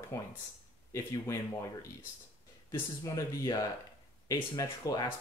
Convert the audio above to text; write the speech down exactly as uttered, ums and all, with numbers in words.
Points if you win while you're east. This is one of the uh, asymmetrical aspects.